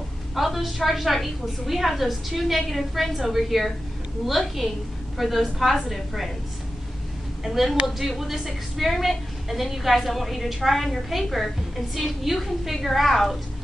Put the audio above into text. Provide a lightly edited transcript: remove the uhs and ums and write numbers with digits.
All those charges are equal, so we have those two negative friends over here looking for those positive friends. And then we'll do this experiment, and then you guys, I want you to try on your paper and see if you can figure out